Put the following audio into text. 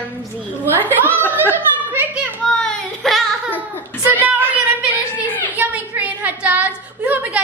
What? Oh, look at my cricket one! So now we're gonna finish these yummy Korean hot dogs. We hope you guys